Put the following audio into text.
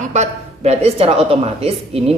4. Berarti secara otomatis ini